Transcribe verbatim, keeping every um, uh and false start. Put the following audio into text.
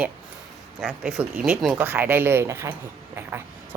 นะไปฝึกอีกนิดนึงก็ขายได้เลยนะคะนี่นะคะ